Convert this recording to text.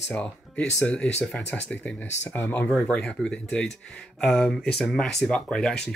It's a fantastic thing, this. I'm very, very happy with it indeed. It's a massive upgrade actually.